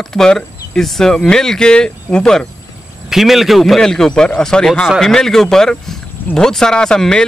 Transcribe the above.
वक्त पर इस मेल के ऊपर, फीमेल के ऊपर, सॉरी हाँ, फीमेल के ऊपर बहुत सारा ऐसा मेल।